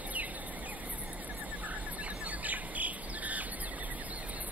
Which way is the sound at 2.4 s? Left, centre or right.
Right.